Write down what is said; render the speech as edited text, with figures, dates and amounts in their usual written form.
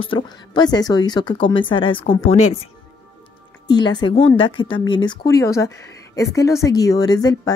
Pues eso hizo que comenzara a descomponerse. Y la segunda, que también es curiosa, es que los seguidores del